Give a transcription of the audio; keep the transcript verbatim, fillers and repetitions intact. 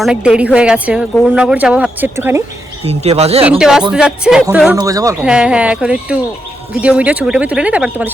অনেক দেরি হয়ে গেছে, গৌরনগর যাবো ভাবছি একটুখানি। তিনটে বাজে, তিনটে বাজতে যাচ্ছে তো। হ্যাঁ হ্যাঁ, এখন একটু ভিডিও ভিডিও ছবি টবি তুলে নিই, তারপর তোমাদের।